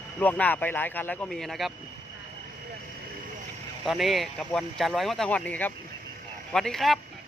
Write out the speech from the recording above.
ล่วงหน้าไปหลายคันแล้วก็มีนะครับ ตอนนี้ขบวนจานลอยหัวตะหอดนี่ครับ สวัสดีครับ